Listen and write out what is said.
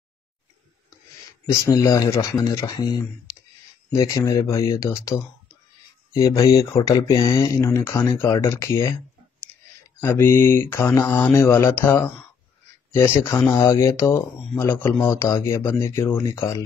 बिस्मिल्लाहिर्रहमानिर्रहीम। देखें मेरे भाई दोस्तों, ये भाई एक होटल पे आए हैं, इन्होंने खाने का ऑर्डर किया है। अभी खाना आने वाला था, जैसे खाना आ गया तो मलकुल मौत आ गया, बंदे की रूह निकाल ली।